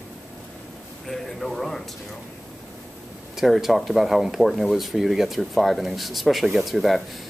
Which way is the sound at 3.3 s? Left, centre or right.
Centre.